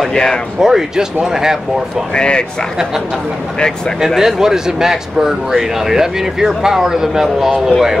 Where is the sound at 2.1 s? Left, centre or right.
Centre.